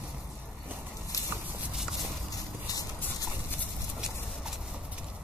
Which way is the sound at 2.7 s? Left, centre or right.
Left.